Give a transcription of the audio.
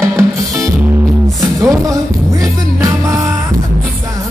Stole with the number.